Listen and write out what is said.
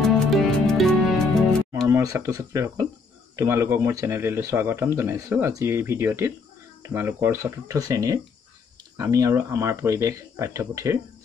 মৰমৰ ছাত্ৰ ছাত্ৰীসকল, তোমালোকক মোৰ চেনেললৈ স্বাগতম জনাইছোঁ। আজি এই ভিডিঅ'টিত তোমালোকৰ চতুৰ্থ শ্ৰেণীৰ আমি আৰু আমাৰ পৰিৱেশ পাঠ্যপুথিৰ।